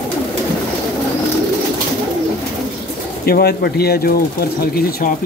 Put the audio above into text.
ये वाहिद पट्टी है जो ऊपर हल्की सी छाप।